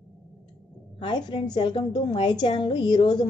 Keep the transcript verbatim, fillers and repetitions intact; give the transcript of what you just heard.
Hi friends, welcome to my channel. ఈరోజు.